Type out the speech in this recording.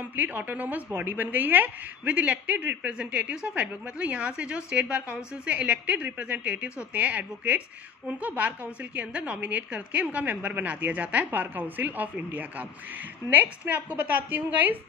Complete autonomous body बन गई है with elected representatives of advocate. मतलब यहाँ से जो state bar council से इलेक्टेड रिप्रेजेंटेटिव्स होते हैं एडवोकेट्स, उनको बार काउंसिल के अंदर नॉमिनेट करके उनका मेंबर बना दिया जाता है bar council of India का। नेक्स्ट मैं आपको बताती हूँ गाइस।